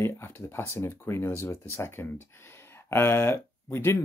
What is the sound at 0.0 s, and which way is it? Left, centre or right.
Speech, left.